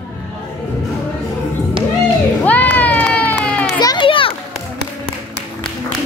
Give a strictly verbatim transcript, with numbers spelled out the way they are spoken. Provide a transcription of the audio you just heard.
Ouais. C'est rien.